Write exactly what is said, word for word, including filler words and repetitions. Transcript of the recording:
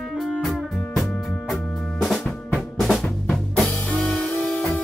(no speech)